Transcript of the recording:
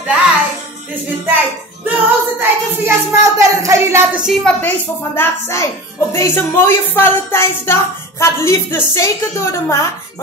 Tijd. Het is weer tijd. De hoogste tijd voor Via's maaltijd. Ik ga jullie laten zien wat deze voor vandaag zijn. Op deze mooie Valentijnsdag gaat liefde zeker door de maag.